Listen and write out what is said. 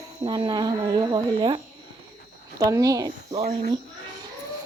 นานามันลอยแล้ว ตอนนี้ลอยนี่